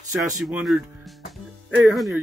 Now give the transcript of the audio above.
Sassy wondered, "Hey, honey, are